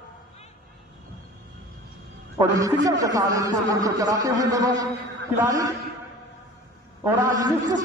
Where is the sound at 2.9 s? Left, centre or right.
Centre.